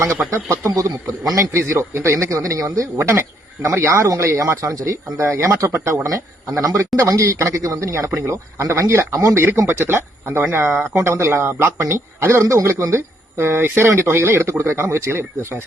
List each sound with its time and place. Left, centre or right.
0.2 s speech: right
0.6 s a man's voice: right
1.9 s speech: right
2.1 s a man's voice: right
5.2 s a man's voice: right
6.7 s a man's voice: right
9.1 s a man's voice: right
9.6 s speech: right
12.6 s speech: right
13.8 s speech: right